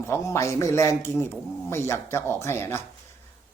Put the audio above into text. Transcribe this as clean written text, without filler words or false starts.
ของใหม่ไม่แรงจริงนี่ผมไม่อยากจะออกให้อะนะ